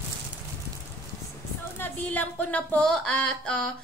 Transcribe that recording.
So, nabilang ko na po at